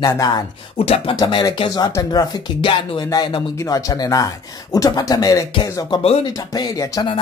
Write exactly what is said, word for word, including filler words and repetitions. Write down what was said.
Na nani. Utapata maelekezo hata ni rafiki gani uwe naye na mwingine wachane naye. Utapata maelekezo kwamba huyu ni tapeli, achana naye.